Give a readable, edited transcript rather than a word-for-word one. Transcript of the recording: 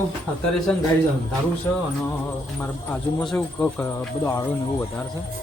અત્યારે છે ને ગાઈઝ અંધારું છે અને અમારા બાજુમાં છે બધો આળો ને એવું વધારે છે.